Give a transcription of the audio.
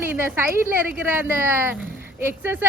இந்த சைடில் இருக்கிற அந்த எக்ஸஸாக.